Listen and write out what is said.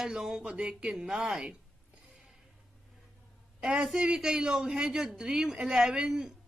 लोगों को देख के ना आए। ऐसे भी कई लोग हैं जो ड्रीम 11।